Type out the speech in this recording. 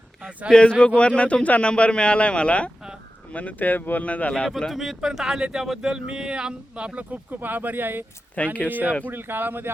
फेसबुकवरनं तुमचा नंबर मिळालाय मला, म्हणून ते बोलणं झालं आपलं. ठीक आहे, पण तुम्ही इथपर्यंत आले त्याबद्दल मी आपलं खूप खूप आभारी आहे. आणि या Thank you, sir. पुढील काळामध्ये.